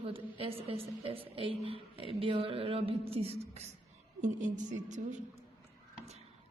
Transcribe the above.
SSSA Biorobotics Institute.